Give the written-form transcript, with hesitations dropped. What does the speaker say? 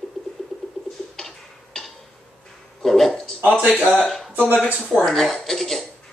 Correct. I'll take Phil Nevix for 400. All right, pick again.